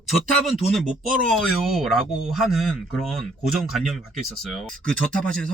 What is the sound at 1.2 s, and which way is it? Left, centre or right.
Speech, centre.